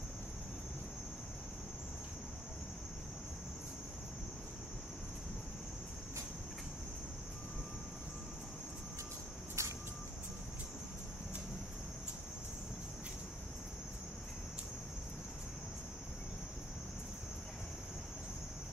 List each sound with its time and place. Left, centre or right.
9.6 s vehicle: right